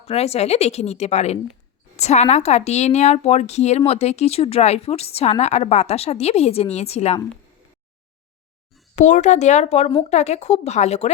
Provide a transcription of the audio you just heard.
আপনারাই চাইলে দেখে নিতে পারেন। ছানা কাটিয়ে নেওয়ার পর ঘিয়ের মধ্যে কিছু ড্রাই ফ্রুটস, ছানা আর বাতাসা দিয়ে ভেজে নিয়েছিলাম। পুরোটা দেওয়ার পর মুখটাকে খুব ভালো করে